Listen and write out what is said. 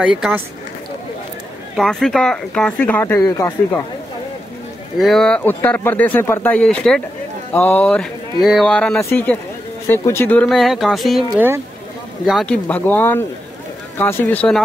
ये काशी घाट है, ये काशी का, ये उत्तर प्रदेश में पड़ता है ये स्टेट। और ये वाराणसी के से कुछ ही दूर में है काशी में, जहाँ की भगवान काशी विश्वनाथ।